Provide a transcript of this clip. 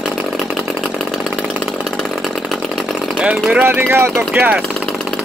And we're running out of gas.